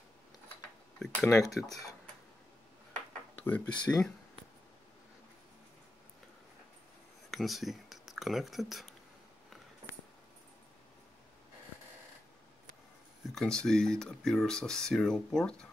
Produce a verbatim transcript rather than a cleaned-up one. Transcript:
We connect it to a P C. You can see it connected. You can see it appears as serial port.